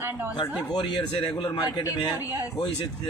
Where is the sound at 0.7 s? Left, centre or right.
Left.